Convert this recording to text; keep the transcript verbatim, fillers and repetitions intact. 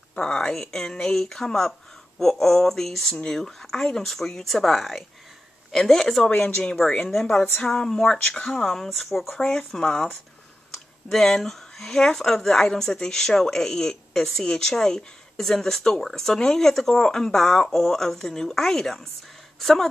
Buy, and they come up with all these new items for you to buy. And that is already in January. And then by the time March comes for craft month, then half of the items that they show at, E-, at C H A is in the store. So now you have to go out and buy all of the new items. Some of